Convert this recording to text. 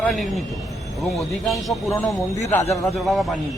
নির্মিত এবং অধিকাংশ পুরনো মন্দির রাজারা বানিয়ে।